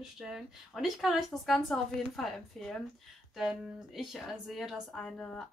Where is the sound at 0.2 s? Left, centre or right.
Centre.